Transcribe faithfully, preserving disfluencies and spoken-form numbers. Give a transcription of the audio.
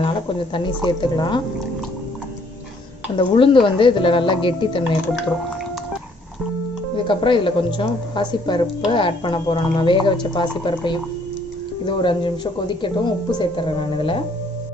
அதனால் கொஞ்சம் தண்ணி சேர்த்துக்கலாம். அந்த உளுந்து வந்து இதில் நல்லா கெட்டித்தன்மையை கொடுத்துரும். இதுக்கப்புறம் இதில் கொஞ்சம் பாசிப்பருப்பு ஆட் பண்ண போகிறோம். நம்ம வேக வச்ச பாசிப்பருப்பையும் இது ஒரு அஞ்சு நிமிஷம் கொதிக்கட்டும். உப்பு சேர்த்துறேன் நான் இதில்.